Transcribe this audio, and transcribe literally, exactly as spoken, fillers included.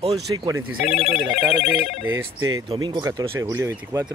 once y cuarenta y seis minutos de la tarde de este domingo catorce de julio veinticuatro.